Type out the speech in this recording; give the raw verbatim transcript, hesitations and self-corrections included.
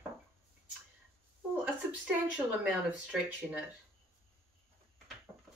well, a substantial amount of stretch in it.